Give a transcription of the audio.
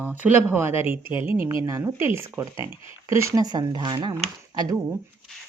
ಸುಲಭವಾದ ರೀತಿಯಲ್ಲಿ ನಿಮಗೆ ನಾನು ತಿಳಿಸ್ಕೊಡ್ತೇನೆ. ಕೃಷ್ಣ ಸಂಧಾನ ಅದು.